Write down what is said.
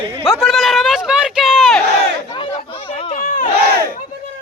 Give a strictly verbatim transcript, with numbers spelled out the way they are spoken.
Boppanapalli Ramesh Kumar.